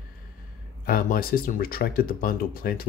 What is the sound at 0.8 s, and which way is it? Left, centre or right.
Speech, left.